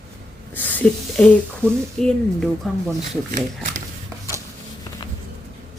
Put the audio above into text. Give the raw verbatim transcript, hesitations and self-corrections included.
ศิษย์เอกขุนอินทร์ดูข้างบนสุดเลยค่ะ